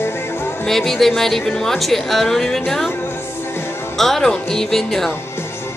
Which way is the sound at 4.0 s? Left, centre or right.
Centre.